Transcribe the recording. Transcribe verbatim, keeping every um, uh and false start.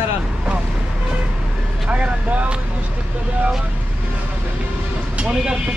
আগের দাও, ডিস্ট্রিক্টটা দাও। অনেক।